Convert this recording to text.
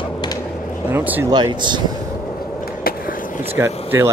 I don't see lights. It's got daylight.